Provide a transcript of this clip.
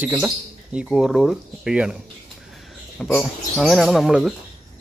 ഈ കോറിഡോർ വഴിയാണ്. അപ്പോൾ അങ്ങനെയാണ് നമ്മളത്.